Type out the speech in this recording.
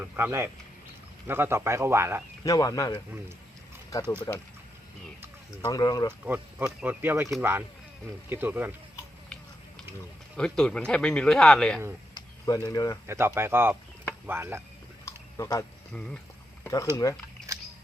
คำแรก แล้วก็ต่อไปก็หวานละ เนี่ยหวานมากเลย อืม กัดตูดไปก่อน ลองดูลองดู อดเปรี้ยวไว้กินหวานกินตูดไปก่อน เฮ้ยตูดมันแทบไม่มีรสชาติเลยอะ เปื่อนอย่างเดียวนะ เดี๋ยวต่อไปก็หวานละ ลองกัด ก็ครึ่งเลย